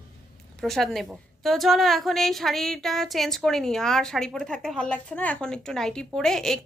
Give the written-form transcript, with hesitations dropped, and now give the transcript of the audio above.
প্রসাদ নেব। তো চলো এখন এই শাড়িটা চেঞ্জ করে নিই, আর শাড়ি পরে থাকতে ভালো লাগছে না, এখন একটু নাইটি পরে।